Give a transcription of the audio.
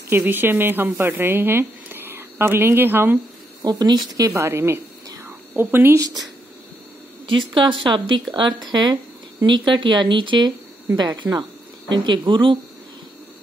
के विषय में हम पढ़ रहे हैं। अब लेंगे हम उपनिषद के बारे में। उपनिषद जिसका शाब्दिक अर्थ है निकट या नीचे बैठना, इनके गुरु।